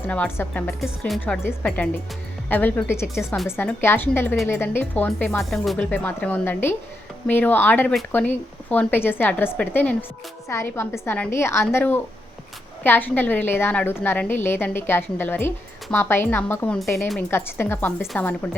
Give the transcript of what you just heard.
WhatsApp నెంబర్కి screen shot తీసి పెట్టండి. అవైలబిలిటీ చెక్ చేసి పంపిస్తాను. Cash on delivery లేదండి, ఫోన్పే మాత్రం, గూగుల్ పే మాత్రమే ఉందండి. మీరు ఆర్డర్ పెట్టుకొని ఫోన్పే చేసి అడ్రస్ పెడితే నేను శారీ పంపిస్తానండి. అందరూ cash on delivery లేదా అని అడుగుతున్నారండి. లేదండి, cash on delivery. మా పైన నమ్మకం ఉంటేనే మేము ఖచ్చితంగా పంపిస్తాం అనుకుంటే.